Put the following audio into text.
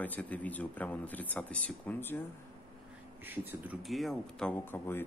Это видео прямо на 30-й секунде. Ищите другие, у того, кого.